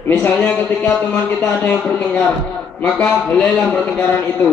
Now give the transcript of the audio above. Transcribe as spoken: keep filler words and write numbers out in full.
Misalnya ketika teman kita ada yang bertengkar, maka helailah pertengkaran itu.